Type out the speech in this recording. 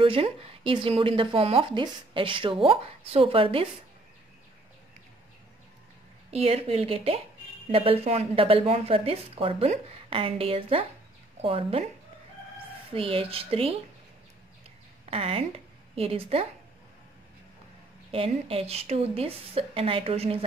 Hydrogen is removed in the form of this H2O. So for this here we will get a double bond for this carbon, and here is the carbon CH3, and here is the NH2. This nitrogen is